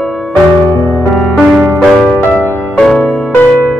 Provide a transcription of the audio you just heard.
(no speech)